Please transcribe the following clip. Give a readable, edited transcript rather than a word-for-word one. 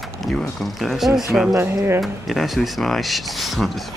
You're welcome. It actually smell my hair. It actually smell like shit.